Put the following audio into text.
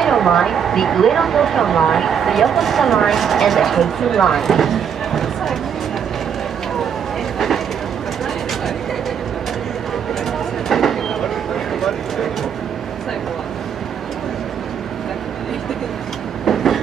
Line, the Ueno Tokyo Line, the Yokosuka Line, and the Keikyu Line. 最後は。